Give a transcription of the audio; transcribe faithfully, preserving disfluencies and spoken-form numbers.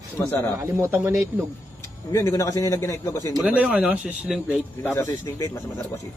Masarap. Nakalimutan mo na itlog. Hindi, hindi ko na kasi nilagyan ng itlog kasi hindi Maganda yung ano, sizzling plate. Tapos Tapos sa sizzling plate, mas masarap kasi.